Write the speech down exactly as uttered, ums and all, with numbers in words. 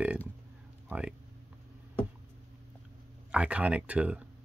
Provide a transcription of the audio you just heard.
And like iconic to.